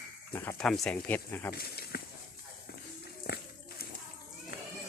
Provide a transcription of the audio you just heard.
นะครับถ้ำแสงเพชรนะครับ